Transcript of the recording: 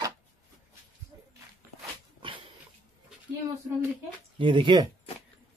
ये मशरूम देखिए, ये देखिए।